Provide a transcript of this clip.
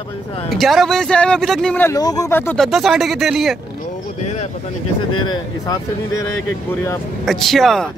11 बजे से आए हुए, अभी तक नहीं मिला। लोगों के पास तो 10-10 आटे की थैली है। लोगों को दे रहे हैं, पता नहीं कैसे दे रहे हैं, हिसाब से नहीं दे रहे एक एक बोरी आप। अच्छा।